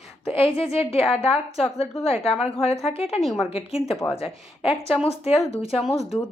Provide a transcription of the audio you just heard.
তো এই যে যে ডার্ক চকলেটগুলো, এটা আমার ঘরে থাকে, এটা নিউ মার্কেট কিনতে পাওয়া যায়। 1 চামচ তেল, 2 চামচ দুধ।